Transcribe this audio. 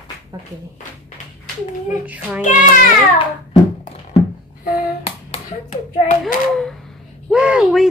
Okay. We're trying. Go! How to dry? Wow, wait.